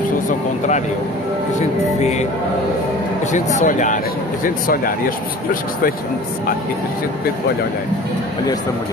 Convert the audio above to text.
Pessoas ao contrário, a gente vê, a gente se olhar e as pessoas que estejam de saia, a gente vê, olha, olha, olha esta mulher.